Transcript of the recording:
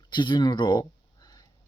기준으로.